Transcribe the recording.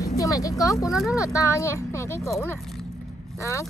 Nhưng mà cái cốt của nó rất là to nha. Nè cái củ nè. Đó.